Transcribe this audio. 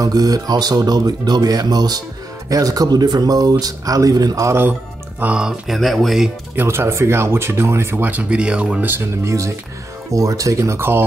Good. Also Dolby Atmos. It has a couple of different modes. I leave it in auto, and that way it'll try to figure out what you're doing if you're watching video or listening to music or taking a call.